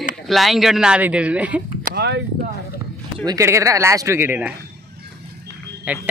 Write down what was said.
Flying Jat ନା ଦେଇଦେବେ। Wicket କେତେଟା? ଲାଷ୍ଟ ୱିକେଟ୍ ଏଇଟା।